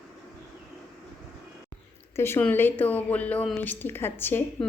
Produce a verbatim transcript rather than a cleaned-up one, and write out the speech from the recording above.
তো শুনলেই তো বললো মিষ্টি খাচ্ছে।